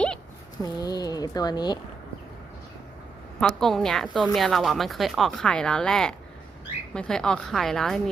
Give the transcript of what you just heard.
นี่ตัวนี้ เพราะกรงเนี้ยตัวเมียเราอ่ะมันเคยออกไข่แล้วแหละ มันเคยออกไข่แล้วทีนี้